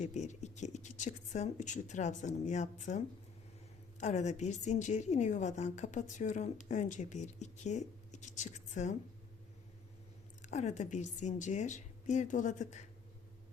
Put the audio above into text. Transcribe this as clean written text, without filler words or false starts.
1 2 2 çıktım. Üçlü trabzanımı yaptım. Arada bir zincir, yine yuvadan kapatıyorum. Önce 1 2 2 çıktım. Arada bir zincir, bir doladık.